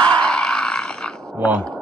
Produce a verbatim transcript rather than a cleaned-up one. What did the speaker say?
Wow.